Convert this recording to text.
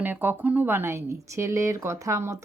কখনো বানাইনি। ছেলের কথা মতো।